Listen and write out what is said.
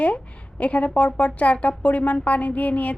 এখানে পরপর 4 কাপ পরিমাণ পানি দিয়ে নিয়েছি।